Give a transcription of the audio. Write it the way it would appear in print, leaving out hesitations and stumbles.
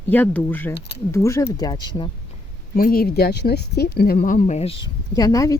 Я дуже, дуже вдячна. Моїй вдячності нема меж. Я навіть